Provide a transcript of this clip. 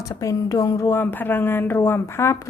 จะเป็นดวงรวมพลังงานรวมภาพ